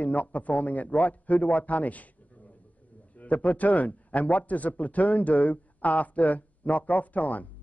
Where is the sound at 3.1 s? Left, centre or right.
Left.